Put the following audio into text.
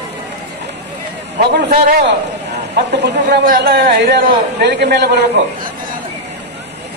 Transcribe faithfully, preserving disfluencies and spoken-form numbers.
ಮಗಳು ಸರ್ ಮತ್ತು ಮುಸ್ಲಿಂ ಗ್ರಾಮದ ಎಲ್ಲ ಹಿರಿಯರು ವೇದಿಕೆ ಮೇಲೆ ಬರಬೇಕು.